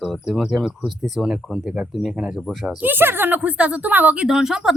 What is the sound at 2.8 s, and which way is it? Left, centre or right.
A woman's voice, right.